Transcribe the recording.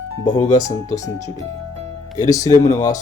బహుగా సంతోషించుడి. యెరూషలేము.